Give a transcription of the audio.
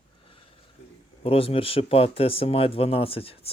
Розмір шипа TSMI 12.